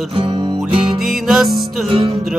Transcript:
Rolig de neste 100.